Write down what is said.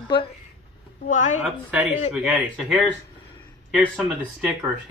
But why? Upsetty spaghetti. So here's some of the stickers.